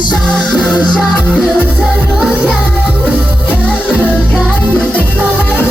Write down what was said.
ชอบอยู่ชอบอยู่เธอรู้ยัง เขินอยู่เขินอยู่แต่ก็ไม่